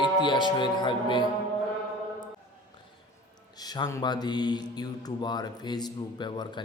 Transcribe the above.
ইতিহাস হয়ে থাকবে। সাংবাদিক, ইউটিউবার, ফেসবুক ব্যবহারকারী।